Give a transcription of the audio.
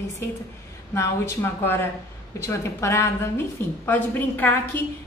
Receita na última temporada. Enfim, pode brincar que